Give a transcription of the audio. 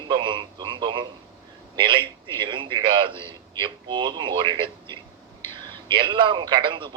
இன்பமும் துன்பமும் நிலைத்து இருந்திடாது எப்போதும் ஓரிடத்தில். எல்லாம் கடந்து.